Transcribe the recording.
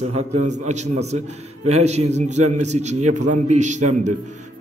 Haklarınızın açılması ve her şeyinizin düzelmesi için yapılan bir işlemdir.